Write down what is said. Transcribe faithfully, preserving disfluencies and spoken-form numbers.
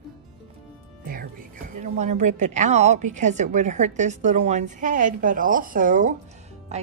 There we go. I didn't want to rip it out because it would hurt this little one's head, but also I